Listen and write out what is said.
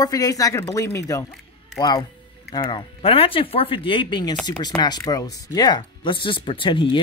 458's not gonna believe me though. Wow. I don't know. But imagine 458 being in Super Smash Bros. Yeah, let's just pretend he